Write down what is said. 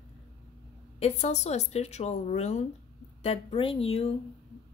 It's also a spiritual rune that bring you